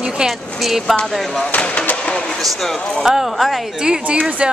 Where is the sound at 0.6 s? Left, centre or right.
Centre.